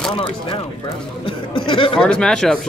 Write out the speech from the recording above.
Monarchs down, bro. Hardest matchup.